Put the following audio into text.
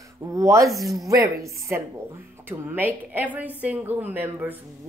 Was very simple to make every single member's.